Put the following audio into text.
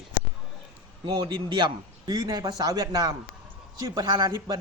โงดินเดียม หรือในภาษาเวียดนาม ชื่อประธานาธิบ